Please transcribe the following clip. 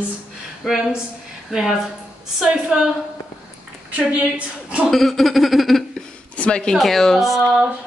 Rooms. We have sofa, tribute, Smoking kills.